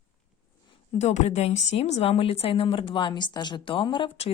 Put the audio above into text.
Добрий день всім! З вами ліцей номер 2 міста Житомира.